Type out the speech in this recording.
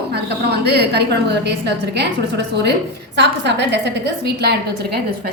அதுக்கப்புறம் வந்து கறி குழம்பு டேஸ்ட்டில் வச்சிருக்கேன். சுட சுட சோறு சாப்பிட்டு சாப்பிட டெசர்ட்டுக்கு ஸ்வீட்லாம் எடுத்து வச்சிருக்கேன். இது.